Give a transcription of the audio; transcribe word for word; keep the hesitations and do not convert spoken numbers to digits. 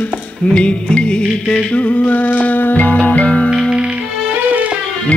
නීති තෙදුවා.